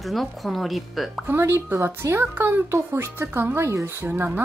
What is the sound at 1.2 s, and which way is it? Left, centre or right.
Speech, right.